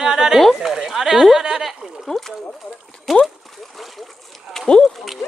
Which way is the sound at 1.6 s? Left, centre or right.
Centre.